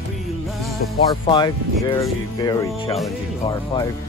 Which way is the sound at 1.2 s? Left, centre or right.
Centre.